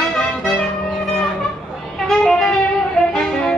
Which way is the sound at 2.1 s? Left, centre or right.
Centre.